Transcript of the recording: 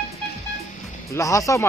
Lhasa.